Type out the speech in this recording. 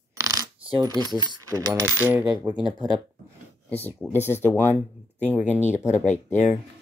So this is the one right there that we're gonna put up. This is the one thing we're gonna need to put up right there.